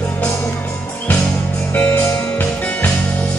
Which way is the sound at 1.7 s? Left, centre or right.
Left.